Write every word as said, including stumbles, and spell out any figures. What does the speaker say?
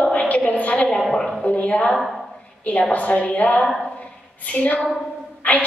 Hay que pensar en la oportunidad y la posibilidad, sino hay